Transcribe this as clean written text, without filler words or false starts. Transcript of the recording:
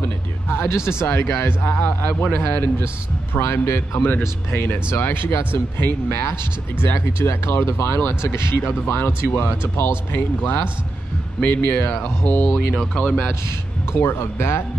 It, dude. I just decided, guys, I went ahead and just primed it. I'm gonna just paint it. So I actually got some paint matched exactly to that color of the vinyl. I took a sheet of the vinyl to Paul's Paint and Glass, made me a whole, you know, color match court of that.